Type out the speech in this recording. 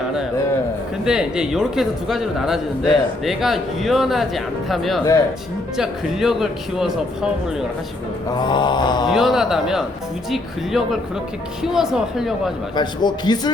않아요. 네. 근데 이제 이렇게 해서 두 가지로 나눠지는데 내가 유연하지 않다면 진짜 근력을 키워서 파워볼링을 하시고 유연하다면 굳이 근력을 그렇게 키워서 하려고 하지 마시고 기술.